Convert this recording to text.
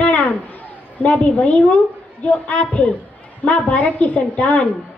प्रणाम। मैं भी वही हूँ जो आप है, माँ भारत की संतान।